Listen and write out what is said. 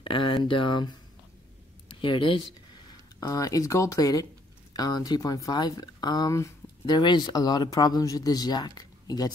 And here it is. It's gold plated, 3.5. There is a lot of problems with this jack. It gets